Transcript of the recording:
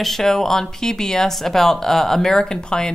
A show on PBS about American pioneers.